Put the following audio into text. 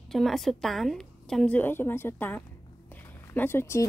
Cho mã số 8, 150 cho mã số 8. Mã số 9.